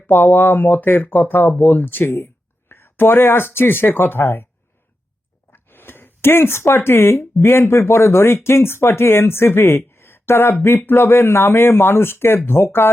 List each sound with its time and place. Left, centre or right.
0.1 s speech: left
5.5 s speech: left